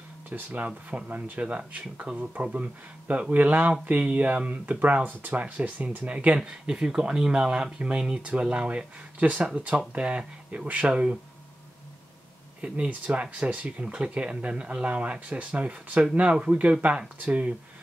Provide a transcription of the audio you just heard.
Just allowed the font manager, that shouldn't cause a problem. But we allowed the browser to access the internet. Again, if you've got an email app, you may need to allow it. Just at the top there, it will show it needs to access. You can click it and then allow access. Now if we go back to